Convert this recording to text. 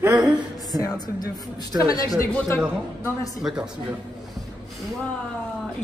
C'est un truc de fou. Je suis très maniaque, j'ai des gros tocs. Non, merci. D'accord, super. Waouh.